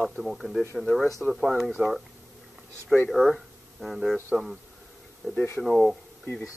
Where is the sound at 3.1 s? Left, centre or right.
Centre.